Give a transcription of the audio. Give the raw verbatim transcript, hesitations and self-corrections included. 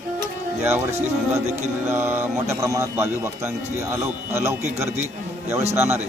यावर्षी समजा देखील अ, मोठ्या प्रमाणात भाविक भक्तांची अलौ अलौकिक गर्दी यावेळेस राहणार आहे.